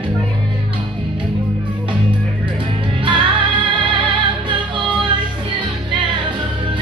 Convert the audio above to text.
I'm the voice you never.